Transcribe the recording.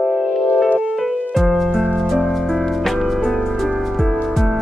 (no speech)